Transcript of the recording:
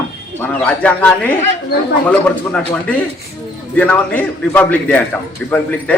మన రాజ్యాంగాన్ని అమలు పరుచుకున్నటువంటి దినాన్ని రిపబ్లిక్ డే అంటాం. Republic day.